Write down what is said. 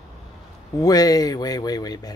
Way, way, way, way better.